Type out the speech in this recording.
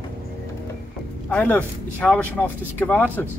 Eilif, ich habe schon auf dich gewartet.